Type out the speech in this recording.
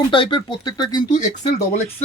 টাইপের প্রত্যেকটা কিন্তু XL, double XL.